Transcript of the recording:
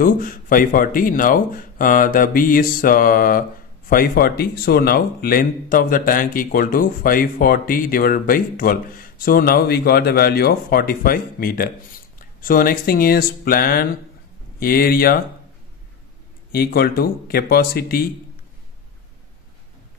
To 540. Now the B is 540. So now length of the tank equal to 540 divided by 12. So now we got the value of 45 meter. So next thing is plan area equal to capacity.